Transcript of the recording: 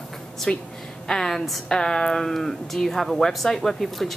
Sweet. And do you have a website where people can